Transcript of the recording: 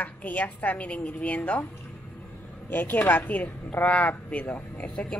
Que ya está, miren, hirviendo. Y hay que batir rápido. Esto hay que